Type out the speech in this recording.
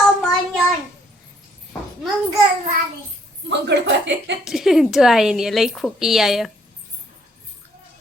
મંગળવારે. મંગળવારે. જો આ એની લખ્યું કી આયા.